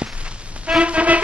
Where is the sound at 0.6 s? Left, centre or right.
Right.